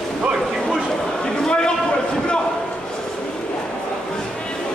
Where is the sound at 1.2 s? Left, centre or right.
Centre.